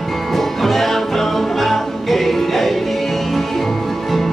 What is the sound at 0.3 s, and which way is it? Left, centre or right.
Music, centre.